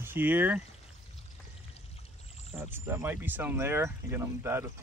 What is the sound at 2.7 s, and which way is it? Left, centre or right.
Speech, centre.